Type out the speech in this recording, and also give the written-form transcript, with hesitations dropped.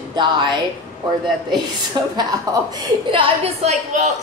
Die or that they somehow, you know, I'm just like, well,